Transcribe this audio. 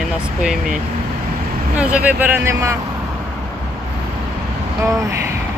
Нас поиметь. Ну, вже вибору нема. Ой.